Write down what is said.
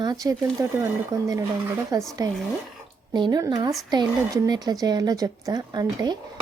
నా చేతులతోటి వండుకొని తినడం కూడా ఫస్ట్ టైము. నేను నా స్టైల్లో జున్ను ఎట్లా చేయాలో చెప్తా. అంటే.